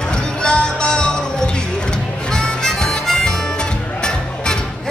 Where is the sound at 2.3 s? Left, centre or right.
Centre.